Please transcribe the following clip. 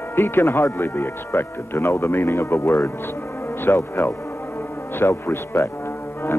He can hardly be expected to know the meaning of the words self-help, self-respect, and